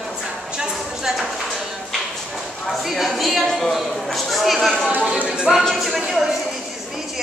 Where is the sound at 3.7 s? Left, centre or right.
Centre.